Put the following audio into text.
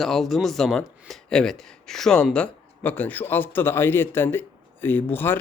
Aldığımız zaman, evet, şu anda bakın şu altta da ayrıyetten de buhar.